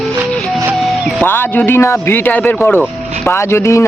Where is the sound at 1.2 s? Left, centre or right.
Left.